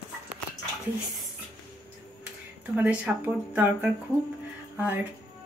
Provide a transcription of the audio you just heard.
Please তোমাদের support দরকার খুব। আর।